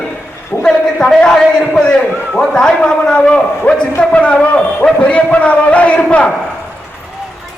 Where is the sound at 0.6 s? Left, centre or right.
Centre.